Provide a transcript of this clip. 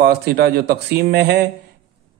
Cos theta जो तकसीम में है।